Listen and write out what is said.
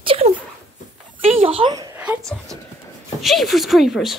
You got a VR headset? Jeepers creepers.